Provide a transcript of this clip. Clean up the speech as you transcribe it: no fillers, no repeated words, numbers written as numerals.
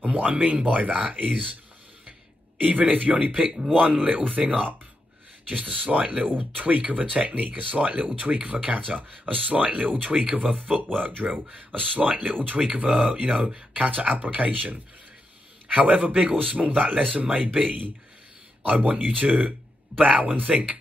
And what I mean by that is, even if you only pick one little thing up, just a slight little tweak of a technique, a slight little tweak of a kata, a slight little tweak of a footwork drill, a slight little tweak of a, kata application. However big or small that lesson may be, I want you to bow and think,